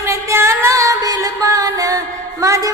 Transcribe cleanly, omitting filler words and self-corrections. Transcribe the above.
त्याला बेलपान. महादेव.